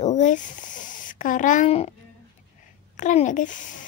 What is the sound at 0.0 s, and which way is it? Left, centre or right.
Speech, left.